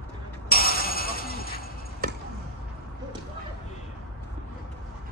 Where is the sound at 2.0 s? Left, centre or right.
Right.